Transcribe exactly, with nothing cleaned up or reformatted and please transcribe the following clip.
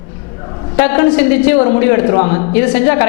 டக்குன்னு சிந்திச்சு ஒரு முடிவு எடுத்துருவாங்க. இது செஞ்சால்.